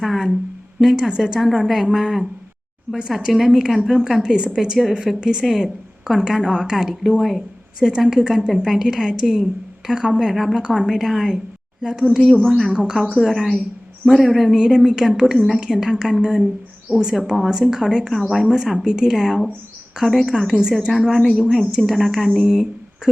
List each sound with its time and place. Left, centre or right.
0.0 s speech: centre
0.8 s a woman's voice: centre
1.4 s a woman's voice: centre
3.3 s a woman's voice: centre
7.8 s a woman's voice: centre
12.7 s a woman's voice: centre
13.1 s a woman's voice: centre
20.9 s speech: centre